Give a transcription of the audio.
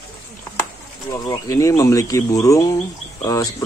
Ruak-ruak ini memiliki burung.